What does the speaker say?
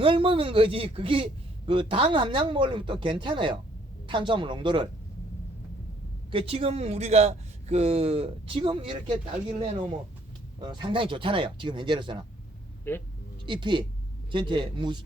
먹은 거지 그게 그 당 함량 먹으면 또 괜찮아요. 탄수화물 농도를. 그 지금 우리가 그 지금 이렇게 딸기를 해놓으면 상당히 좋잖아요. 지금 현재로서는. 예? 잎이 전체.